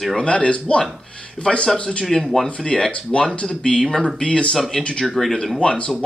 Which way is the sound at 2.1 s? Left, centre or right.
Centre.